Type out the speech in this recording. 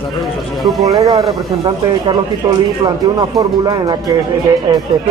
Su colega representante Carlos Titolí planteó una fórmula en la que se